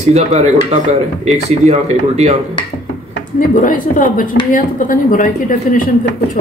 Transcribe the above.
सीधा पैर, एक उल्टा पैर है, एक सीधी आंख, एक उल्टी आंख है। नहीं, बुराई से तो आप बचना, या तो पता नहीं बुराई की डेफिनेशन फिर कुछ।